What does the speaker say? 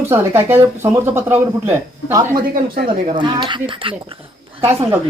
नुकसान झाले काय काय? समोरचं पत्रा वगैरे फुटलंय, आतमध्ये काय नुकसान झाले घरामध्ये? काय सांगाल तुम्ही?